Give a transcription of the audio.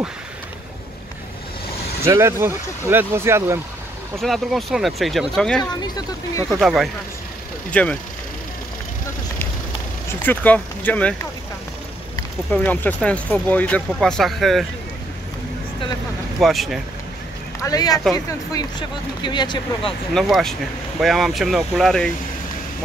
Że ledwo, ledwo zjadłem. Może na drugą stronę przejdziemy, co nie? Chciałam iść, to ty No to dawaj. Idziemy. Szybciutko, idziemy. Popełniam przestępstwo, bo idę po pasach Z telefonem. Właśnie. Ale ja jestem twoim przewodnikiem, ja cię prowadzę. No właśnie, bo ja mam ciemne okulary i